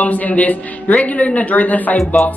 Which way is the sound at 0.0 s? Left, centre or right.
Left.